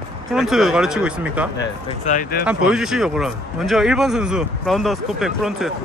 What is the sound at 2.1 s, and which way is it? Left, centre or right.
Speech, left.